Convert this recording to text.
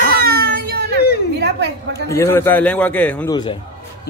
Mira pues, ¿por qué no? ¿Y eso que está de lengua qué es? ¿Un dulce?